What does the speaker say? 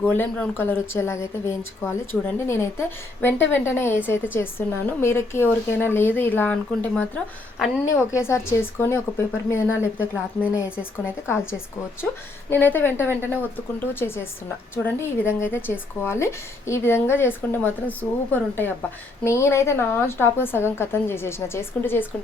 Golden brown colour వచ్చేలాగైతే వేయించుకోవాలి. చూడండి, నేనైతే వెంట వెంటనే వేసి అయితే చేస్తున్నాను. మీరకి ఎవరికైనా లేదు ఇలా అనుకుంటే మాత్రం అన్నీ ఒకేసారి చేసుకొని ఒక పేపర్ మీదన లేకపోతే క్లాత్ మీద వేసేసుకొని అయితే కాల్ చేసుకోవచ్చు. నేనైతే వెంట వెంటనే ఒత్తుకుంటూ చేసేస్తున్నా. చూడండి, ఈ విధంగా అయితే చేసుకోవాలి. ఈ విధంగా చేసుకుంటే మాత్రం సూపర్ ఉంటాయి అబ్బా. నేనైతే నాన్ స్టాప్గా సగం కథం చేసేసిన, చేసుకుంటూ చేసుకుంటూ.